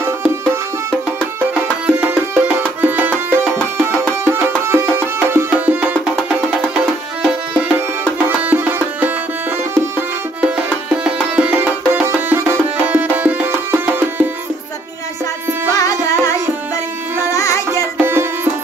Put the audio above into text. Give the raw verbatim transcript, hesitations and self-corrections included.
Susapina şak suvaga yılbarın kudala geldi.